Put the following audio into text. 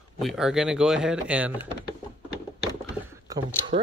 We are going to go ahead and compress.